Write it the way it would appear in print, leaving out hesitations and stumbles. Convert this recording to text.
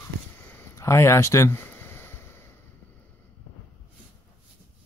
Hi, Ashton.